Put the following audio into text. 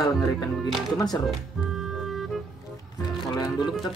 Nge-repaint begini, cuman seru. Kalau yang dulu kita